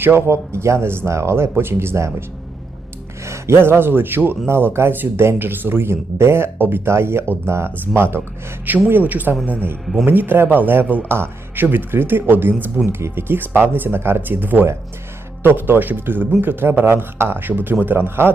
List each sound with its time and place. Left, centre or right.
0.3 s speech: right
2.0 s speech: right
3.2 s a man's voice: right
8.9 s speech: right
9.8 s speech: centre
10.1 s speech: right
11.1 s speech: right